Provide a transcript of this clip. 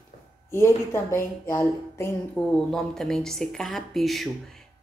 E ele também tem o nome também de ser carrapicho.